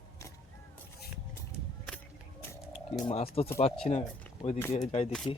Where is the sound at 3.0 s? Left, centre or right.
Left.